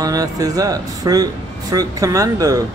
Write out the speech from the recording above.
On earth is that? Fruit Commando.